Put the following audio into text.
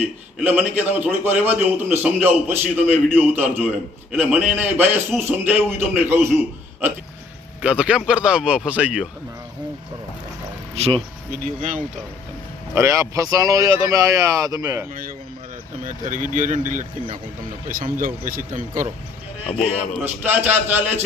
એટલે મને કે તમે થોડીક વાર રહેવા દો, હું તમને સમજાવું, પછી તમે વિડીયો ઉતારજો એમ. એટલે મને એને ભાઈએ શું સમજાવ્યું એ તમને કહું છું. તો કેમ કરતા ફસાઈ ગયો? તમે આ શું કરો છો? શું? વિડીયો ક્યાં ઉતારો તમે? અરે આ ફસાણો છે, તમે આયા તમે. એમાં એવું અમારે તમે અત્યારે વિડીયો ડિલીટ કરી નાખો, તમને પછી સમજાવું, પછી તમે કરો. હા, બોલો હાલો. ભ્રષ્ટાચાર ચાલે છે.